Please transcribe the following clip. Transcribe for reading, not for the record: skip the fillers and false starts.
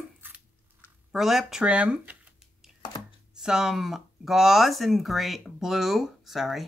Burlap trim, some gauze and gray, blue, sorry.